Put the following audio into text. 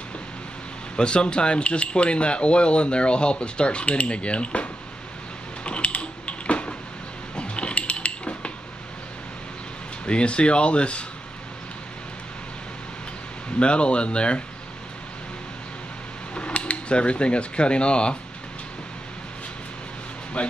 But sometimes just putting that oil in there will help it start spinning again. You can see all this metal in there. It's everything that's cutting off. My